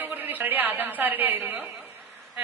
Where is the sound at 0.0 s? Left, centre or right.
Right.